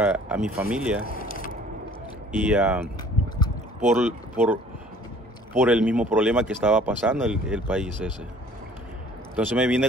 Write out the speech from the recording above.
A mi familia y por el mismo problema que estaba pasando el país ese. Entonces me vine.